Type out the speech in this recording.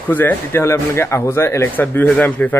খোজে, তেতিয়াহ'লে আপোনালোকে আহুজা এলেক্সা 2000 এম্প্লিফায়াৰ।